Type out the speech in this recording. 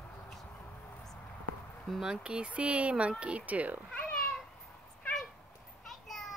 Monkey see, monkey do.